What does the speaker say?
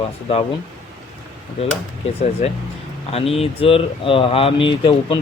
असं दाबून आपल्याला खेचायचं आहे. आणि जर हा मी इथे ओपन.